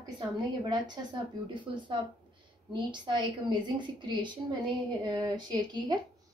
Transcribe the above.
आपके सामने ये बड़ा अच्छा सा, ब्यूटीफुल सा, नीट सा एक अमेजिंग सी क्रिएशन मैंने शेयर की है।